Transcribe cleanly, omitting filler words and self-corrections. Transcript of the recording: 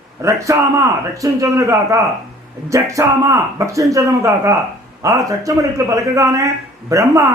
రక్షామ రక్షించదునుగాక, జక్షామ భక్షించదుముగాక. ఆ సత్యములు ఇట్లు పలకగానే బ్రహ్మ.